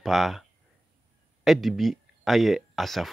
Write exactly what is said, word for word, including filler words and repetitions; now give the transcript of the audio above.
Paa de bi ayɛ asafo.